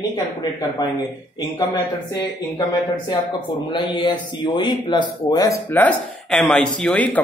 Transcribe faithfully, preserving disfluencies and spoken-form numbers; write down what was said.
नहीं कैलकुलेट कर पाएंगे। इनकम मेथड से इनकम मेथड से आपका फॉर्मूला ये है C O E plus O S plus M I, C O E।